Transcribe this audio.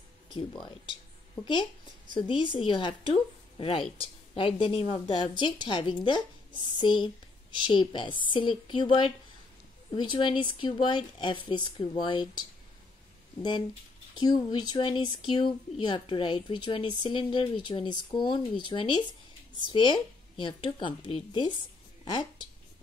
Cuboid. Okay, so these you have to write. Write the name of the object having the same shape as cuboid. Which one is cuboid? F is cuboid. Then cube, which one is cube? You have to write which one is cylinder, which one is cone, which one is sphere. You have to complete this at